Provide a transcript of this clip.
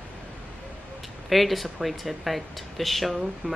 Very disappointed, but the show